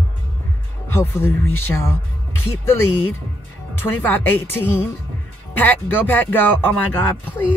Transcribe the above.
Hopefully we shall keep the lead. 25-18. Pack, go, Pack, go. Oh my God, please.